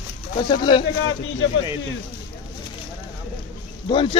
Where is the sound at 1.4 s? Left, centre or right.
Left.